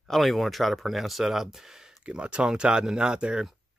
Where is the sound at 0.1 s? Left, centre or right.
Centre.